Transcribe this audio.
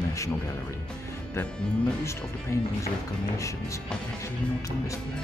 National Gallery that most of the paintings with carnations are actually not on display.